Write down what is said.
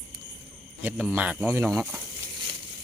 เห็ดน้ำหมากเนาะพี่น้องเนาะ